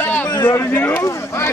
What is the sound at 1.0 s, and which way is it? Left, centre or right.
Speech, left.